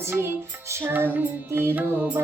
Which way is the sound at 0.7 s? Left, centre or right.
Right.